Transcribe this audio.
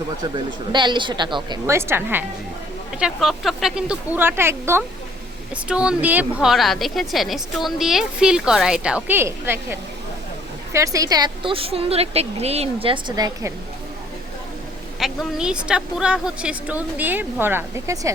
বাচ্চা 4200 টাকা। 4200 টাকা, ওকে। ওয়েস্টার্ন, হ্যাঁ। এটা ক্রপ টপটা কিন্তু পুরাটা একদম স্টোন দিয়ে ভরা, দেখেছেন? স্টোন দিয়ে ফিল করা এটা, ওকে। দেখেন ফিয়ার্স, এইটা এত সুন্দর একটা গ্রিন, জাস্ট দেখেন একদম নিচটা পুরা হচ্ছে স্টোন দিয়ে ভরা, দেখেছেন?